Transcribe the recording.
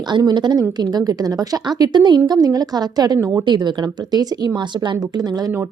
അതിന് മുന്നേ തന്നെ നിങ്ങൾക്ക് ഇൻകം കിട്ടുന്നുണ്ട്. പക്ഷേ ആ കിട്ടുന്ന ഇൻകം നിങ്ങൾ കറക്റ്റായിട്ട് നോട്ട് ചെയ്ത് വെക്കണം. പ്രത്യേകിച്ച് ഈ മാസ്റ്റർ പ്ലാൻ ബുക്കിൽ നിങ്ങളത് നോട്ട്.